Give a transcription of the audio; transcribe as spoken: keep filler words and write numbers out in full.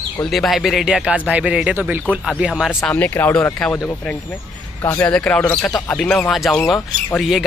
कुलदीप भाई भी रेडी है, आकाश भाई भी रेडी है। तो बिल्कुल अभी हमारे सामने क्राउड हो रखा है, वो देखो फ्रंट में काफ़ी ज़्यादा क्राउड हो रखा है। तो अभी मैं वहाँ जाऊँगा और ये।